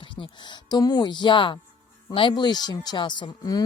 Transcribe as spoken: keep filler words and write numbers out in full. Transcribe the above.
Тому я найближчим часом.